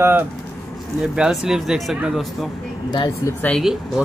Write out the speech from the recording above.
ये bell sleeves देख सकते हैं दोस्तों, बेल स्लीव्स आएगी, बहुत।